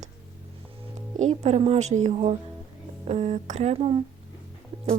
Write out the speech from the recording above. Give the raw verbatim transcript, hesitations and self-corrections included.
І перемажу його кремом.